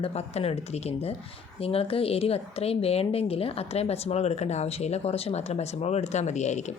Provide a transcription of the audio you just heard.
10 എണ്ണം എടുത്തിരിക്കുന്നത്. നിങ്ങൾക്ക് എരിവ് അത്രയും വേണ്ടെങ്കിൽ അത്രയും പച്ചമുളക് എടുക്കേണ്ട ആവശ്യമില്ല, കുറച്ച് മാത്രം പച്ചമുളക് എടുത്താൽ മതിയായിരിക്കും.